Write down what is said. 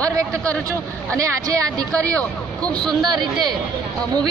વ્યક્ત કરું છું. અને આજે આ દીકરીઓ ખૂબ સુંદર રીતે મૂવી.